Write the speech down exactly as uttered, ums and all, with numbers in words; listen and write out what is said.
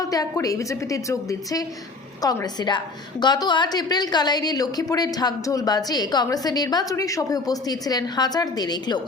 ত্যাগ করে বিজেপিতে যোগ দিচ্ছে কংগ্রেসীরা। গত আট এপ্রিল কালাইনের লক্ষ্মীপুরে ঢাকঢোল বাজিয়ে কংগ্রেসের নির্বাচনী সভায় উপস্থিত ছিলেন হাজার দেড়েক লোক।